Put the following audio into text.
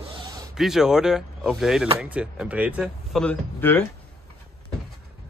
Pleaser hordeur over de hele lengte en breedte van de deur.